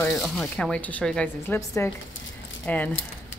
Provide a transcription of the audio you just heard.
Oh, I can't wait to show you guys these lipstick. And